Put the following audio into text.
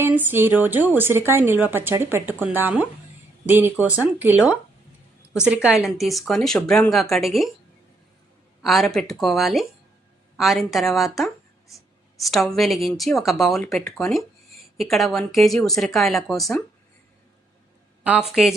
Friends, ఈరోజు ఉసిరికాయ నిల్వ పచ్చడి పెట్టుకుందాము. దీనికోసం కిలో ఉసిరికాయలను తీసుకొని శుభ్రంగా కడిగి ఆరబెట్టుకోవాలి. ఆరిన తర్వాత స్టవ్ వెలిగించి ఒక బౌల్ పెట్టుకొని ఇక్కడ 1 కేజీ ఉసిరికాయల కోసం హాఫ్ కేజీ.